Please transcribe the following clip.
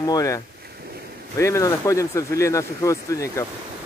моря. Временно находимся в жилье наших родственников.